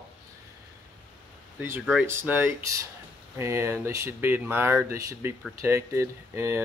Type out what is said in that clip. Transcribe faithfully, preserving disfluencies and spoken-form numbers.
These are great snakes, and they should be admired, they should be protected, and